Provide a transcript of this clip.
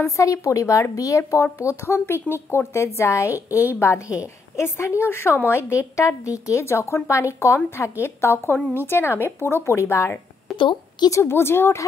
আনসারি পরিবার বিয়ের পর প্রথম পিকনিক করতে যায় এই বাঁধে। স্থানীয় সময় 1:30টার দিকে যখন পানি কম থাকে তখন নিচে নামে পুরো পরিবার। কিন্তু কিছু বুঝে ওঠার।